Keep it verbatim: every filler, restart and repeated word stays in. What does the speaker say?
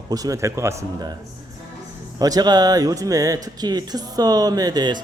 보시면 될 것 같습니다. 어, 제가 요즘에 특히 투썸에 대해서.